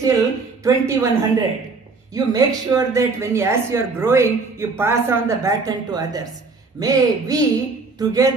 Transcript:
Till 2100. You make sure that as you are growing, you pass on the baton to others. May we together.